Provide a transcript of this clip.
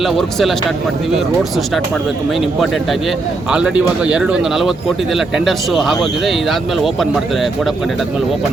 ಎಲ್ಲ ವರ್ಕ್ಸ್ ಎಲ್ಲ ಸ್ಟಾರ್ಟ್ ಮಾಡ್ತೀವಿ. ರೋಡ್ಸ್ ಸ್ಟಾರ್ಟ್ ಮಾಡಬೇಕು ಮೈನ್ ಇಂಪಾರ್ಟೆಂಟ್ ಆಗಿ. ಆಲ್ರೆಡಿ ಇವಾಗ ಒಂದು 40 ಕೋಟಿದೆಲ್ಲ ಟೆಂಡರ್ಸು ಆಗೋಗಿದೆ. ಇದಾದಮೇಲೆ ಓಪನ್ ಮಾಡ್ತಾರೆ. Code of conduct ಆದಮೇಲೆ ಓಪನ್.